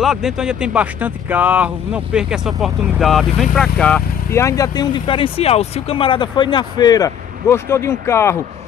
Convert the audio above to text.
Lá dentro ainda tem bastante carro, não perca essa oportunidade, vem pra cá. E ainda tem um diferencial, se o camarada foi na feira, gostou de um carro